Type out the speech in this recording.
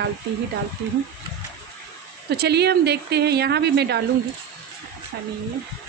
डालती ही डालती हूँ। तो चलिए हम देखते हैं, यहाँ भी मैं डालूँगी, ऐसा नहीं है।